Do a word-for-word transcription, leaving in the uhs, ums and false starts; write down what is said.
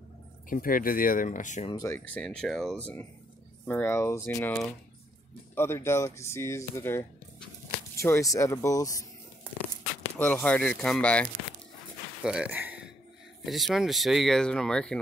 Compared to the other mushrooms like chanterelles and morels, you know, other delicacies that are choice edibles. A little harder to come by, but I just wanted to show you guys what I'm working